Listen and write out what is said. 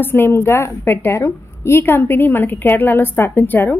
నేమ్గా పెట్టారు. ఈ కంపెనీ మనకి కేరళలో స్థాపించారు.